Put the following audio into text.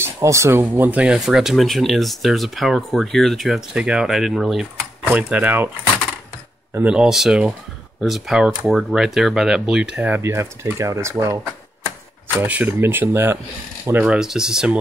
Also, one thing I forgot to mention is there's a power cord here that you have to take out. I didn't really point that out. And then also, there's a power cord right there by that blue tab you have to take out as well. So I should have mentioned that whenever I was disassembling.